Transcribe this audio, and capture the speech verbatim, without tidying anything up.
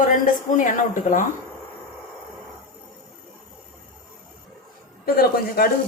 ரெண்டு ஸ்பூன் எண்ணெய் விட்டுக்கலாம். இப்போ இதில் கொஞ்சம் கடுகு.